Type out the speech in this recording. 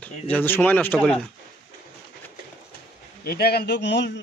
যেহেতু সময় নষ্ট করি না। এটা কিন্তু মূল।